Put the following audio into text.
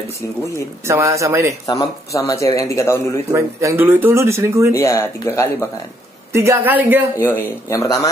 Diselingkuhin. Sama ini? Sama cewek yang 3 tahun dulu itu. Yang dulu itu lu diselingkuhin? Iya, 3 kali bahkan. 3 kali, Gel? Yoi. Yang pertama.